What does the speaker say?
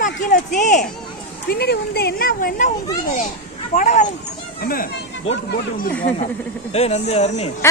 கீழே வச்சு பின்னாடி உந்து என்ன என்ன உந்துது பாரு புடவை. போட்டு போட்டு வந்துருக்காங்க. ஏய் நந்தி அருணி.